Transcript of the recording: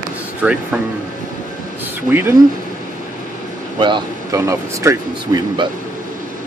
Straight from Sweden? Well, don't know if it's straight from Sweden, but